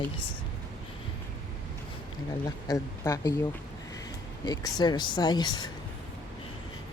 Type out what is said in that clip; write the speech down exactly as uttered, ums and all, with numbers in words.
Guys, lalakad tayo. Exercise.